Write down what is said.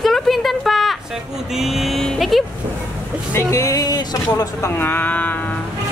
Kilo pinten, Pak? Sekundi. Niki Niki 10,5.